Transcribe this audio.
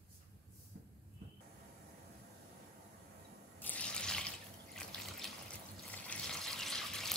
(no speech)